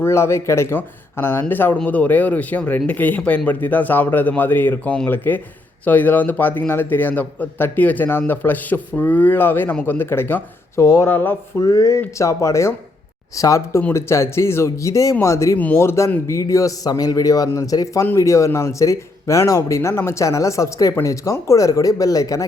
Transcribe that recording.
ஃபுல்லாகவே கிடைக்கும். ஆனால் நண்டு சாப்பிடும்போது ஒரே ஒரு விஷயம், ரெண்டு கையை பயன்படுத்தி தான் சாப்பிட்றது மாதிரி இருக்கும் உங்களுக்கு. ஸோ இதில் வந்து பார்த்தீங்கனாலே தெரியும், அந்த தட்டி வச்சேன்னா அந்த ஃப்ளஷ்ஷு ஃபுல்லாகவே நமக்கு வந்து கிடைக்கும். ஸோ ஓவராலாக ஃபுல் சாப்பாடையும் சாப்பிட்டு முடிச்சாச்சு. ஸோ இதே மாதிரி மோர் தென் வீடியோஸ், சமையல் வீடியோவாக இருந்தாலும் சரி, ஃபன் வீடியோவாக இருந்தாலும் சரி, வேணும் அப்படின்னா நம்ம சேனலை சப்ஸ்கிரைப் பண்ணி வச்சுக்கோங்க. கூட இருக்கக்கூடிய பெல் ஐக்கானை.